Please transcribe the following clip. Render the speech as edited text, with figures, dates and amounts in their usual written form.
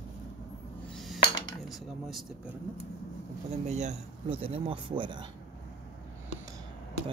Y ahora sacamos este perno. Como pueden ver, ya lo tenemos afuera.